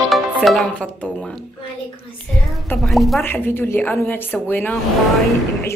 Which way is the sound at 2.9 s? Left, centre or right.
Centre.